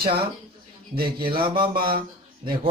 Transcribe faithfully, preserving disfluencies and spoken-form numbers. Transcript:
De que la mamá dejó.